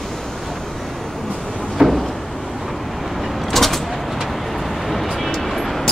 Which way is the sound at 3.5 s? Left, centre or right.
Centre.